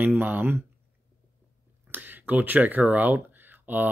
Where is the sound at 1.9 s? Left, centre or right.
Right.